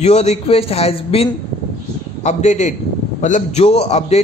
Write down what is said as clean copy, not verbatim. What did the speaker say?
Your request has been updated, मतलब जो update.